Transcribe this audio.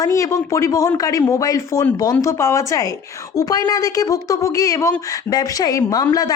এবং পরিবহনকারী mobile phone বন্ধ পাওয়া যায়। উপায় না দেখে ভুক্তভোগী এবং ব্যবসায়ী মামলা।